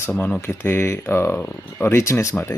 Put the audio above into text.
असं म्हणू की ते रिचनेसमध्ये.